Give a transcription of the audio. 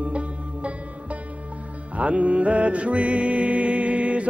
And the trees.